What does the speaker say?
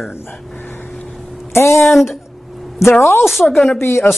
And they're also going to be a